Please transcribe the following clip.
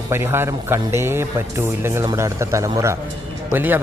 പരിഹാരം കണ്ടേ പറ്റൂ. ഇല്ലെങ്കിൽ നമ്മുടെ അടുത്ത തലമുറ വലിയ.